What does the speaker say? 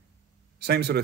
Same sort of